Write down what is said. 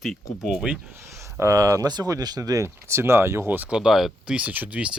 Кубовий. На сьогоднішній день ціна його складає 1200.